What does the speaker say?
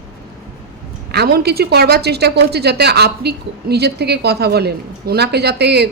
এমন কিছু করবার চেষ্টা করছে যাতে আপনি নিজের থেকে কথা বলেন, ওনাকে যাতে।